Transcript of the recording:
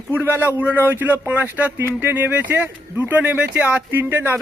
দুপুরবেলা উড়ানো হয়েছিল 5টা, 3টে নেমেছে, দুটো নেমেছে আর 3টে।